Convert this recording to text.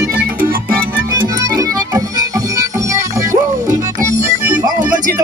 Vamos, Panchito.